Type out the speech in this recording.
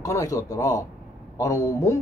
かない人だったら、問